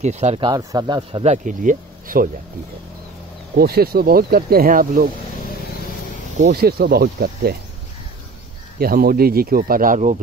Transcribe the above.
कि सरकार सदा सदा के लिए सो जाती है। कोशिश तो बहुत करते हैं आप लोग, कोशिश तो बहुत करते हैं कि हम मोदी जी के ऊपर आरोप।